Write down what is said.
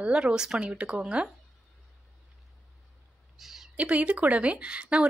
நல்லா ரோஸ்ட் பண்ணி விட்டுக்கோங்க. இப்போ இது கூடவே நான் ஒரு